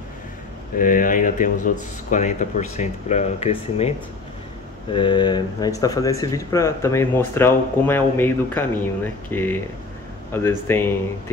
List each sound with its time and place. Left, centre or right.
0.7 s speech: left
4.9 s speech: centre